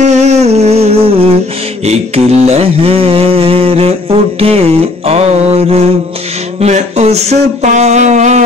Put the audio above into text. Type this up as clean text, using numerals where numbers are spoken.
एक लहर उठे और मैं उस पार।